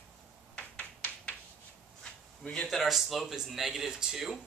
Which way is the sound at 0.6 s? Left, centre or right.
Left.